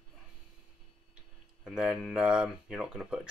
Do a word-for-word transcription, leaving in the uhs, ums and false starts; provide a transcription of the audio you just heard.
And then um, you're not gonna put a